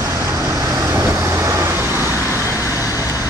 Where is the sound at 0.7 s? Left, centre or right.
Right.